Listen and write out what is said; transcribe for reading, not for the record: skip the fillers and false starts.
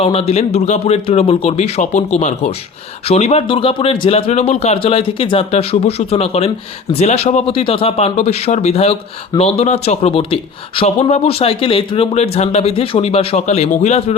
রওনা দিলেন দুর্গাপুরের তৃণমূল কর্মী স্বপন কুমার ঘোষ। শনিবার দুর্গাপুরের জেলা তৃণমূল কার্যালয় থেকে যাত্রার শুভ সূচনা করেন জেলা সভাপতি তথা পাণ্ডবেশ্বর বিধায়ক নন্দনাথ চক্রবর্তী। স্বপনবাবুর সাইকেলে তৃণমূলের ঝান্ডা বেঁধে শনিবার সকালে মহিলা।